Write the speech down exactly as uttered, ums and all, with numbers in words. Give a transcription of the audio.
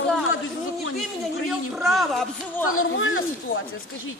Ты, ты меня не имел права обзывать. Це нормальна ситуація, скажіть.